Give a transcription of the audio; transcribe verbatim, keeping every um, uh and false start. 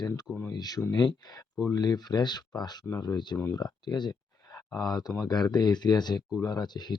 কোনো ইস্যু নেই, fully fresh, first owner রয়েছে বন্ধুরা, ঠিক আছে। আর তোমার গাড়িতে এসি আছে, কুলার আছে, হিট।